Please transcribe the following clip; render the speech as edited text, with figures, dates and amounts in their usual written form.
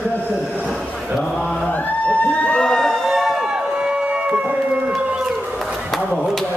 Contestants, come on up. Let's hear it for our next competitor on the Hodag.